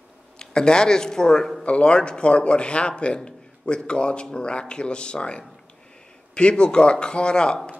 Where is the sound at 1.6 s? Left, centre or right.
Left.